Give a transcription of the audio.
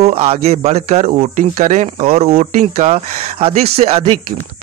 आगे बढ़कर वोटिंग करें और वोटिंग का अधिक से अधिक।